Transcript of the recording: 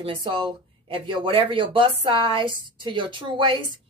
So if your whatever your bust size to your true waist,